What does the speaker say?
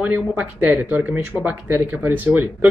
É uma bactéria, teoricamente uma bactéria que apareceu ali. Então